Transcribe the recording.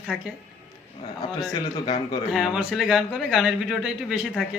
থাকে। আপনার ছেলে তো গান করে। হ্যাঁ, আমার ছেলে গান করে, গানের ভিডিওটা একটু বেশি থাকে।